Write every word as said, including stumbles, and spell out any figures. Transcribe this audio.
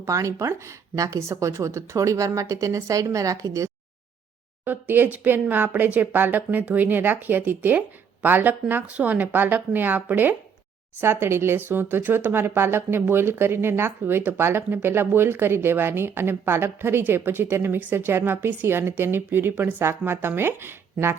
પાણી પણ નાખી શકો છો. તો થોડી વાર માટે તેને સાઈડમાં રાખી દે. તો તે જ પેનમાં આપણે જે પાલકને ધોઈને રાખી હતી તે પાલક નાખશું અને પાલકને આપણે સાતડી લેશું. તો જો તમારે પાલકને બોઇલ કરીને નાખવી હોય તો પાલકને પહેલાં બોઇલ કરી લેવાની અને પાલક ઠરી જાય પછી તેને મિક્સર જારમાં પીસી અને તેની પ્યુરી પણ શાકમાં તમે નાખી.